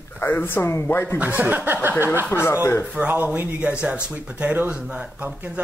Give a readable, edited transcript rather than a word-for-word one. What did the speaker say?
Some white people shit. Okay, let's put it out there. For Halloween, you guys have sweet potatoes and not pumpkins.